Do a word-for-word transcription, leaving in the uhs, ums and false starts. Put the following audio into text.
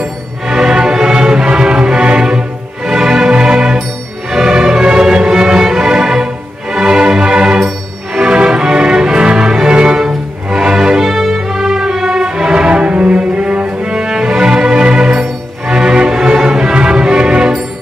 (no speech)